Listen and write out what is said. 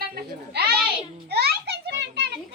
ఏయ్!